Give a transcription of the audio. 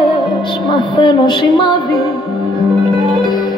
Μαθαίνω σημάδι.